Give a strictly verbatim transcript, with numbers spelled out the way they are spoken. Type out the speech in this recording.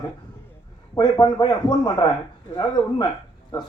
போய் பண்ண போய் எனக்கு ஃபோன் பண்ணுறாங்க. இது நடந்தது உண்மை. நான்.